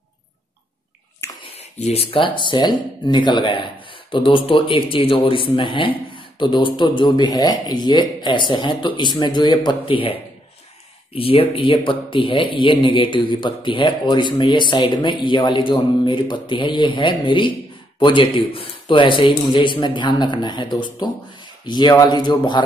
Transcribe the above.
ये इसका सेल निकल गया है। तो दोस्तों एक चीज और इसमें है, तो दोस्तों जो भी है ये ऐसे हैं, तो इसमें जो ये पत्ती है, ये पत्ती है, ये नेगेटिव की पत्ती है, और इसमें ये साइड में ये वाली जो मेरी पत्ती है ये है मेरी पॉजिटिव। तो ऐसे ही मुझे इसमें ध्यान रखना है दोस्तों, ये वाली जो बाहर।